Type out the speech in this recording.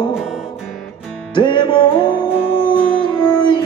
でもない。